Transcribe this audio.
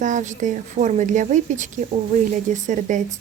Завжди форми для випічки у вигляді сердець.